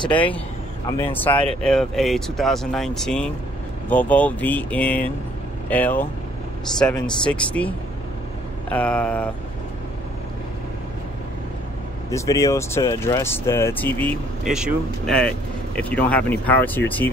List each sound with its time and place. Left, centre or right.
0.0 s speech: centre
0.9 s speech: centre
12.1 s speech: centre